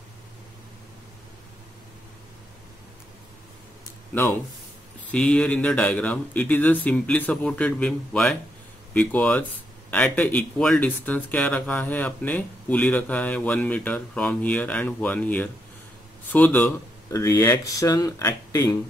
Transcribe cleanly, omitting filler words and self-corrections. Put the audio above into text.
Now see here in the diagram, it is a simply supported beam. Why? Because at a equal distance क्या रखा है आपने, पुली रखा है 1 meter from here and 1 here. So the reaction acting